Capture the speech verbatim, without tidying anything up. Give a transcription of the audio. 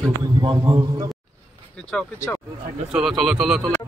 অতিথিবর্গ। চলো চলো চলো চলো।